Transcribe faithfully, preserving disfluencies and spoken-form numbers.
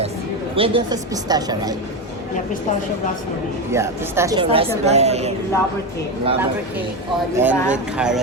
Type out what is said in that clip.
Wait, this is pistachio, right? Yeah, pistachio raspberry. Yeah, pistachio, Pistachio raspberry. Raspberry lover cake. Lover cake. O, di ba? And with carrot.